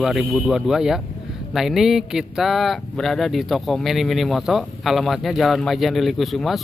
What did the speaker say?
2022 ya. Nah, ini kita berada di toko Mini Mini Moto, alamatnya Jalan Majen Lili Kusuma,